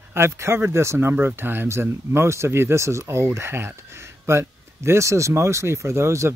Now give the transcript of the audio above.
I've covered this a number of times, and most of you, this is old hat. But this is mostly for those of